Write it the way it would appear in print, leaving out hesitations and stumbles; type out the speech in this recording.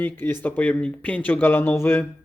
Jest to pojemnik 5-galonowy.